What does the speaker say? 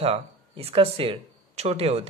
तथा इसका सिर छोटे होते।